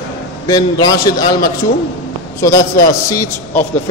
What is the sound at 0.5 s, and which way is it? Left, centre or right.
A man's voice, centre.